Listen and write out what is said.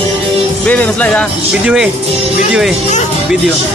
Baby, mas ha. Video eh. Video eh. Video.